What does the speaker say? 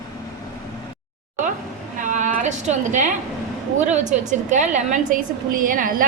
நான் அரைச்சிட்டு வந்துட்டேன். ஊற வச்சு வச்சுருக்க லெமன் சைஸு புளியை நல்லா.